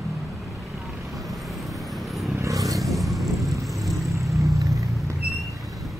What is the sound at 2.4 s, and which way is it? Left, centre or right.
Vehicle, right.